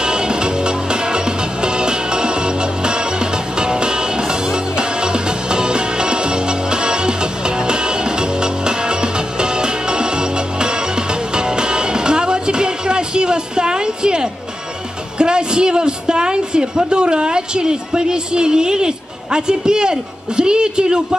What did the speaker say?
Ну а вот теперь красиво встаньте, красиво встаньте, подурачились, повеселились. А теперь зрителю.